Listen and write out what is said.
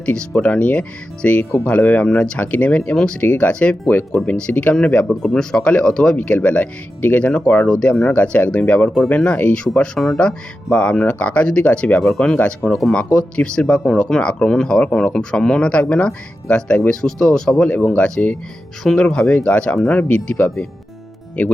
30 ফোঁটা নিয়ে সেই খুব ভালোভাবে আপনারা ঝাঁকিয়ে নেবেন এবং সেটিকে গাছে প্রয়োগ করবেন। সেটিকে আপনারা ব্যবহার করবেন সকালে অথবা বিকেলবেলায়। এটিকে যেন কড়া রোদে আপনারা গাছে একদমই ব্যবহার করবেন না। এই সুপার সোনাটা বা আপনারা কাকা যদি গাছে ব্যবহার করেন, গাছ কোনো রকম মাকড়, থ্রিপসের বা কোনো রকম আক্রমণ হওয়ার কোনো রকম সম্ভাবনা থাকবে না। গাছ থাকবে সুস্থ ও সবল এবং গাছে সুন্দরভাবে গাছ আপনার বৃদ্ধি পাবে। এগুলি।